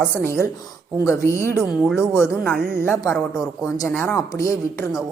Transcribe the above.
வாசனைகள் உங்கள் வீடு முழுவதும் நல்லா பரவட்டும். ஒரு கொஞ்ச நேரம் அப்படியே விட்டுருங்க.